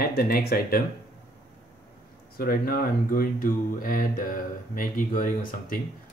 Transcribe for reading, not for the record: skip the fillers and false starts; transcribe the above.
Add the next item. So right now I'm going to add Maggi Goreng or something.